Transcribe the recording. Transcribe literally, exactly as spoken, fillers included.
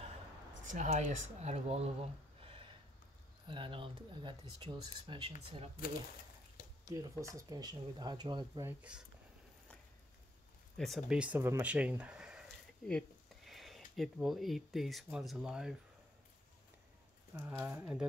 It's the highest out of all of them. And I know I got this dual suspension set up there. Beautiful suspension with the hydraulic brakes. It's a beast of a machine. It it will eat these ones alive. Uh, and then.